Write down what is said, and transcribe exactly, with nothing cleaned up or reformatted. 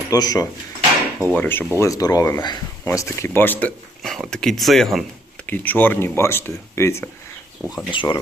То, що говорю, що були здоровими. Ось такий, бачите, отакий циган, такий чорний, бачите, дивіться, вуха на шори.